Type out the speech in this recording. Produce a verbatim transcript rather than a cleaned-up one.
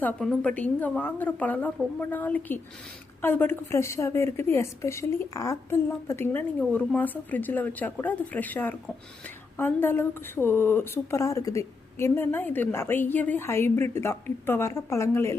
சாப்பிட்ணும். பட் இங்கே வாங்குகிற பழம்லாம் ரொம்ப நாளைக்கு அது பாட்டுக்கு ஃப்ரெஷ்ஷாகவே இருக்குது. எஸ்பெஷலி ஆப்பிள்லாம் பார்த்திங்கன்னா நீங்கள் ஒரு மாதம் ஃப்ரிட்ஜில் வச்சா கூட அது ஃப்ரெஷ்ஷாக இருக்கும். அந்த அளவுக்கு சூ சூப்பராக இருக்குது. என்னென்னா இது நிறையவே ஹைப்ரிட் தான் இப்போ வர்ற பழங்கள்.